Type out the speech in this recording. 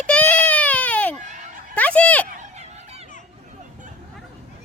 화이팅! 다시!